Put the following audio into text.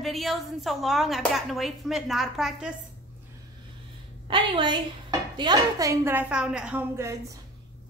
Videos in so long, I've gotten away from it, not a practice. Anyway, the other thing that I found at HomeGoods.